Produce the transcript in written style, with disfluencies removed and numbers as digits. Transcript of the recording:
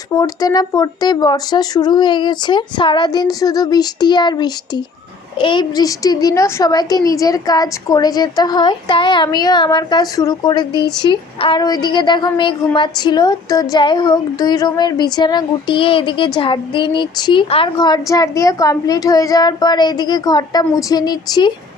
পড়তে না পড়তেই বর্ষা শুরু হয়ে গেছে, সারাদিন শুধু বৃষ্টি আর বৃষ্টি। এই বৃষ্টির দিনও সবাইকে নিজের কাজ করে যেতে হয়, তাই আমিও আমার কাজ শুরু করে দিয়েছি। আর ওইদিকে দেখো মেয়ে ঘুমাচ্ছিল, তো যাই হোক দুই রুমের বিছানা গুটিয়ে এদিকে ঝাড় দিয়ে নিচ্ছি। আর ঘর ঝাড় দিয়ে কমপ্লিট হয়ে যাওয়ার পর এদিকে ঘরটা মুছে নিচ্ছি।